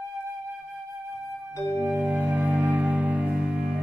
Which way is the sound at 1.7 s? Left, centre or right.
Right.